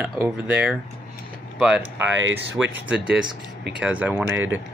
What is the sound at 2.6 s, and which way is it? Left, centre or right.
Speech, centre.